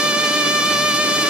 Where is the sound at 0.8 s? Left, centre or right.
Right.